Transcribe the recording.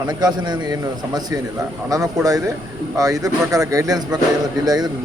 ಹಣಕಾಸಿನ ಏನು ಸಮಸ್ಯೆ ಏನಿಲ್ಲ, ಹಣನೂ ಕೂಡ ಇದೆ. ಇದ್ರ ಪ್ರಕಾರ, ಗೈಡ್ಲೈನ್ಸ್ ಪ್ರಕಾರ ಏನಾದ್ರು ಡಿಲೇ ಆಗಿದ್ರೆ.